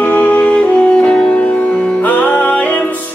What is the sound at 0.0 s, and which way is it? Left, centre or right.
Music, left.